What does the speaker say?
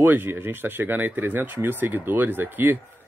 Hoje a gente está chegando aí 300 mil seguidores aqui.